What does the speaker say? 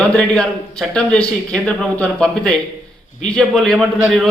రేవంత్ రెడ్డి గారు చట్టం చేసి కేంద్ర ప్రభుత్వాన్ని పంపితే బీజేపీ వాళ్ళు ఏమంటున్నారు? ఈరోజు?